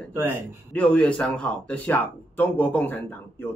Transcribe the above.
对， 6月3号的下午，中国共产党有。